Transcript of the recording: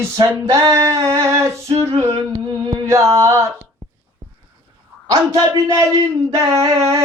Sen de sürün yar. Antep'in elinde.